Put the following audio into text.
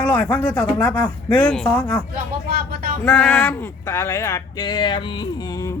ลอยฟังด้วยต่อตำรับเอาหนึ่งสองเอา หลวงพ่อพ่อต้อง น้ำตาไหลอาบแก้ม